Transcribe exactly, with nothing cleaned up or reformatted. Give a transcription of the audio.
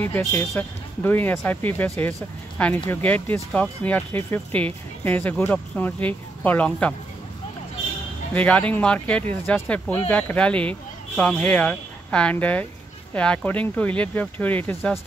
Basis, do in S I P basis, and if you get these stocks near three fifty, then it's a good opportunity for long term. Regarding market, it's just a pullback rally from here, and uh, according to Elliott wave theory, it is just